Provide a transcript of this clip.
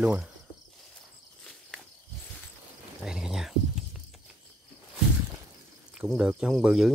Luôn à. Đây nè cả nhà. Cũng được chứ không bự dữ.